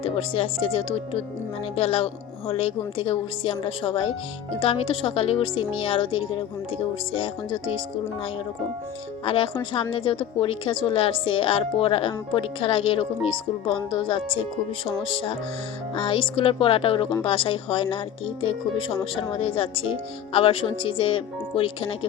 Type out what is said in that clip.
পড়ছি। আজকে যেহেতু একটু মানে বেলা হলে ঘুম থেকে উঠছি আমরা সবাই, কিন্তু আমি তো সকালে উঠছি, মেয়ে আরও দেরি করে ঘুম থেকে উঠছে। এখন যেহেতু স্কুল নাই ওরকম, আর এখন সামনে যেহেতু পরীক্ষা চলে আসছে, আর পরীক্ষার আগে এরকম স্কুল বন্ধ যাচ্ছে, খুবই সমস্যা। স্কুলের পড়াটা ওরকম বাসায় হয় না আর কি, তো খুবই সমস্যার মধ্যে যাচ্ছি। আবার শুনছি যে পরীক্ষা নাকি।